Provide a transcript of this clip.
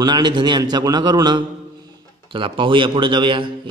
ऋण आणि धन यांचा गुणाकार ऋण. चला पाहूया, पुढे जाऊया.